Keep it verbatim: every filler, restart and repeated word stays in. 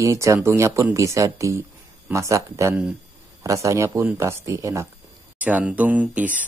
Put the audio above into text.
Ini jantungnya pun bisa dimasak dan rasanya pun pasti enak. Jantung pisang.